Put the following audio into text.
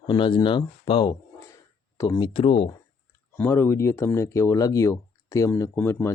અનાજના ભાવ. તો મિત્રો, અમારો વિડીયો તમને કેવો લાગ્યો તે અમને કોમેન્ટમાં.